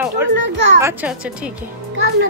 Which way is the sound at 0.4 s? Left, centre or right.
Right.